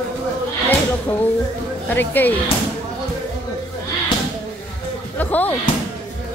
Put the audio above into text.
នេះលោកគ្រូរីគីលោកគ្រូ។